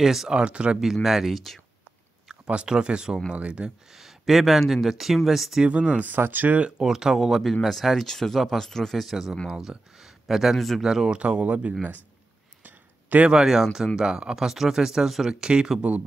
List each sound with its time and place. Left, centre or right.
0.0 s speech: centre
0.3 s speech: centre
1.0 s speech: centre
2.2 s speech: centre
3.9 s speech: centre
5.7 s speech: centre
6.0 s speech: right
6.8 s speech: centre
11.1 s speech: centre
12.6 s a sound: right
13.3 s speech: centre